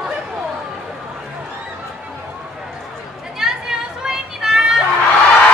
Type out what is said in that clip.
안녕하세요, 소혜입니다.